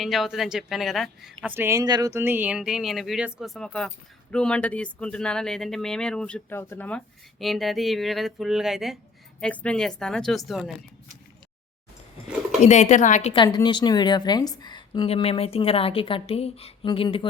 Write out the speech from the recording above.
Change అవుతుందని చెప్పాను కదా. అసలు ఏం జరుగుతుంది ఏంటి, నేను వీడియోస్ కోసం ఒక రూమ్ అంటూ తీసుకుంటున్నానా లేదంటే మేమే రూమ్ షిఫ్ట్ అవుతున్నామా ఏంటనేది ఈ వీడియో అయితే ఫుల్గా అయితే ఎక్స్ప్లెయిన్ చేస్తాను, చూస్తూ ఉండండి. ఇదైతే రాఖీ continuation video friends. ఇంకా మేమైతే ఇంకా రాఖీ కట్టి ఇంక ఇంటికి.